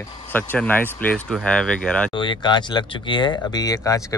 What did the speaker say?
Such a nice place to have a garage. तो ये कांच लग चुकी है, अभी ये कांच।